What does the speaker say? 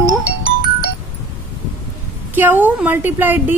Q multiply D.